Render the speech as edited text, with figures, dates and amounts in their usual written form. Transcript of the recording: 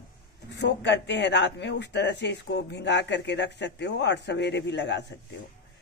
सोक करते हैं रात में, उस तरह से इसको भिंगा करके रख सकते हो और सवेरे भी लगा सकते हो।